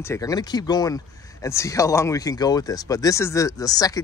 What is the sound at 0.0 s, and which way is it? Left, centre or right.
Speech, centre.